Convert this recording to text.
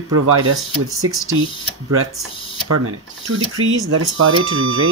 Provide us with 60 breaths per minute. To decrease the respiratory rate,